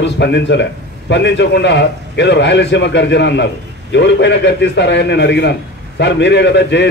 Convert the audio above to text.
స్పందించలే. స్పందించకుండా ఏదో రాయలసీమ గర్జన అన్నారు. ఎవరిపైన గర్జిస్తారా అని నేను అడిగినాను. సార్ మీరే కదా జే.